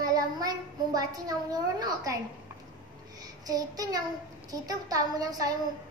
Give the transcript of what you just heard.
Pengalaman membaca yang menyeronokkan. Cerita pertama yang saya